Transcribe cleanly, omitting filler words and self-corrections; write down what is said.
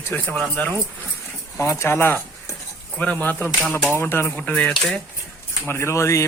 చూసిన వాళ్ళందరూ చాలా కూర మాత్రం చాలా బాగుంటుంది అనుకుంటుంది. అయితే మరి తెలియదు.